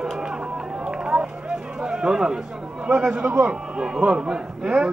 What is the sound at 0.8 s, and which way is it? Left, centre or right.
Run, centre.